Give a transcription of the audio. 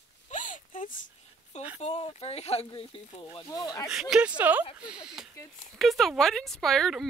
It's for four very hungry people. One Well, actually, Crystal? Peppers, like, it gets Crystal, what inspired